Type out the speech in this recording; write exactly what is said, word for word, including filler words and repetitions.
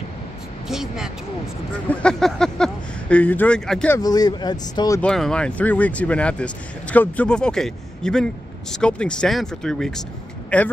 Caveman tools compared to what they got, you know? You're doing, I can't believe, it's totally blowing my mind. Three weeks you've been at this. It's so, okay, you've been sculpting sand for three weeks. Ever